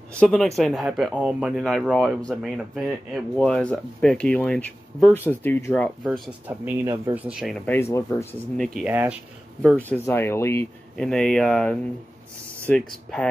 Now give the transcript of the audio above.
So the next thing that happened on Monday Night Raw, it was a main event. It was Becky Lynch versus Doudrop versus Tamina versus Shayna Baszler versus Nikki Ash versus Xia Li in a six-pack.